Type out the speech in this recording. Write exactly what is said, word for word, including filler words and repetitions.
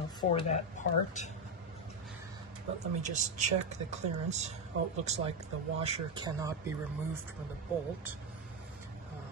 For that part. But let me just check the clearance. Oh, it looks like the washer cannot be removed from the bolt.